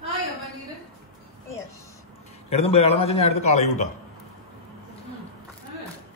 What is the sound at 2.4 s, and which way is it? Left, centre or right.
A man's voice, centre.